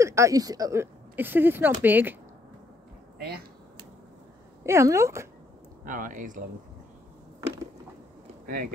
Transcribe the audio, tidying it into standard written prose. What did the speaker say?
It says it's not big. Yeah. Yeah, look. Alright, he's long. There you go.